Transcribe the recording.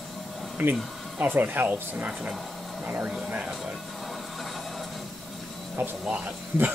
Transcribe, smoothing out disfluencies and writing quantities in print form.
I mean, off-road helps. I'm not gonna not argue on that, but helps a lot.